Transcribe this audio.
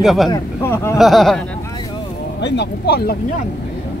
Gaban. Ay, naku po, ang laki niyan.